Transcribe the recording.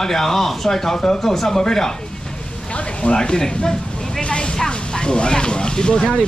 了吼，帅头刀，阁有啥无欲了？我来紧嘞。伊欲共你唱反。好，按呢无啊。伊无听你。